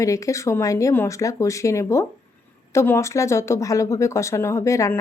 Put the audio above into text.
রেখে সময় নিয়ে মশলা কষিয়ে নেব। তো মশলা যত ভালোভাবে কষানো হবে রান্না।